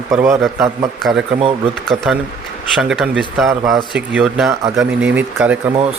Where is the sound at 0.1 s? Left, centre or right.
Centre.